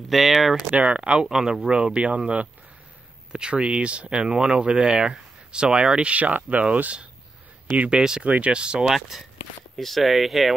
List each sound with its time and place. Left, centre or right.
0.1 s speech: centre
0.7 s speech: right
1.2 s speech: centre; by 7.1 s right
7.9 s speech: centre
8.2 s speech: right
8.8 s speech: centre